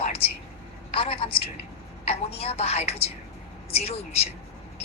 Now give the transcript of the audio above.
বাড়ছে। আরও advanced ammonia বা hydrogen, zero emission.